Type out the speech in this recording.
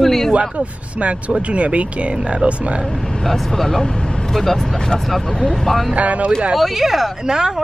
Ooh, I could smack to a Junior Bacon. That'll smack. That's for the low. But that's not the coupon. I know we got. Oh yeah. Nah.